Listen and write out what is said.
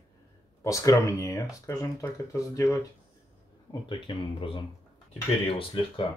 Поскромнее, скажем так, это сделать. Вот таким образом. Теперь его слегка.